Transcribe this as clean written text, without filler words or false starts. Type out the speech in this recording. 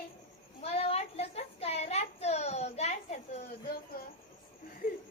मला वाटलं कस काय रात गारठ्याचं डोकं.